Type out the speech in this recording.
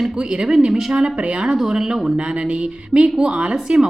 20 నిమిషాల ప్రయాణ దూరంలో ఉన్నానని, మీకు ఆలస్యం.